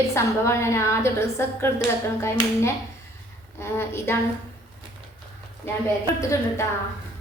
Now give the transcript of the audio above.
ഒരു സംഭവമാണ് ഞാൻ ആദ്യം ഡ്രസ്സൊക്കെ എടുത്ത് വെക്കണക്കായി മുന്നേ ഇതാണ് ഞാൻ ബാഗ് എടുത്തിട്ടുണ്ട് കേട്ടോ.